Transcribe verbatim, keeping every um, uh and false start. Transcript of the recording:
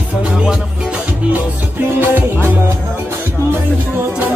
Nosso primeiro.